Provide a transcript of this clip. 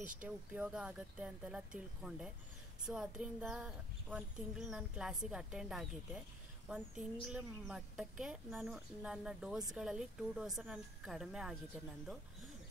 ಇಷ್ಟೇ ಉಪಯೋಗ ಆಗುತ್ತೆ ಅಂತೆಲ್ಲ ತಿಳ್ಕೊಂಡೆ. ಸೊ ಅದರಿಂದ ಒಂದು ತಿಂಗಳು ನಾನು ಕ್ಲಾಸಿಗೆ ಅಟೆಂಡ್ ಆಗಿದ್ದೆ. ಒಂದು ತಿಂಗಳ ಮಟ್ಟಕ್ಕೆ ನಾನು ನನ್ನ ಡೋಸ್ಗಳಲ್ಲಿ 2 ಡೋಸ ನಾನು ಕಡಿಮೆ ಆಗಿದೆ ನಂದು.